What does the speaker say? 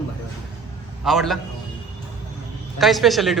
आवडला? काय स्पेशालिटी?